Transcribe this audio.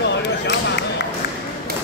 这个想法。